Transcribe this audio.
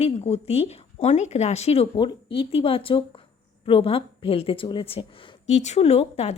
গতি অনেক রাশির ওপর ইতিবাচক প্রভাব ফেলতে চলেছে। কিছু লোক তাদের।